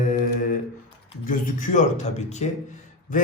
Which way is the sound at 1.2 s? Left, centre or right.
Left.